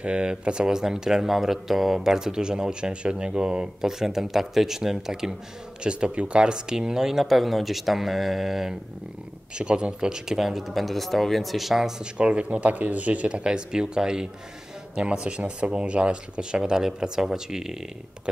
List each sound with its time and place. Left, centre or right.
0.0 s speech: centre
4.0 s speech: centre
9.6 s speech: centre
12.0 s speech: right